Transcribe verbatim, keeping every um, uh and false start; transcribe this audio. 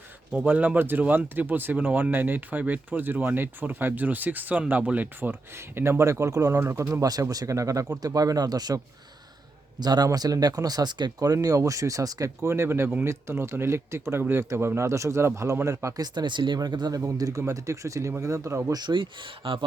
Mobile number zero one triple seven one nine eight five eight four, zero one eight four five zero six one double eight four. এই নাম্বারে call করে online order করবেন, বাসায় বসে কেনাকাটা করতে পারবেন। আর দর্শক, যারা আমার চ্যানেলটা এখনও সাবস্ক্রাইব করেননি, অবশ্যই সাবস্ক্রাইব করে নেবেন এবং নিত্য নতুন electric product video দেখতে পারবেন। আর দর্শক, যারা ভালো মানের পাকিস্তানি সিলিং ফ্যান কিনতে চান এবং দীর্ঘমেয়াদী টেকসই সিলিং ফ্যান কিনতে চান, তারা অবশ্যই।